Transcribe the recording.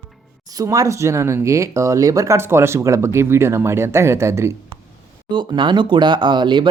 ಸುಮಾರಷ್ಟು ಜನ ನನಗೆ ಲೇಬರ್ ಕಾರ್ಡ್ ಸ್ಕಾಲರ್ಶಿಪ್ಗಳ ಬಗ್ಗೆ ವೀಡಿಯೋನ ಮಾಡಿ ಅಂತ ಹೇಳ್ತಾ ಇದ್ರಿ. ಸೊ ನಾನು ಕೂಡ ಲೇಬರ್.